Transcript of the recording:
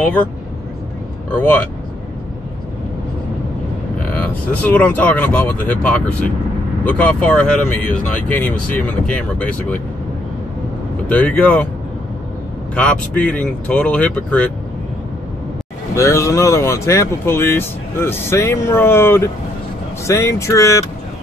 Over? Or what? Yeah, this is what I'm talking about with the hypocrisy. Look how far ahead of me he is now. You can't even see him in the camera, basically. But there you go. Cop speeding, total hypocrite. There's another one. Tampa police. The same road, same trip.